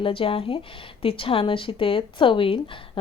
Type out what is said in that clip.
जे आहे ती छान अशी ते चव येईल.